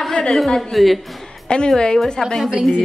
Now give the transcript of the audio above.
Dari tadi. Anyway, what's happening today?